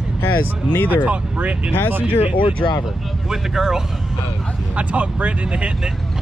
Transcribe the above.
Has neither passenger or driver. With the girl. I talked Britt into hitting it.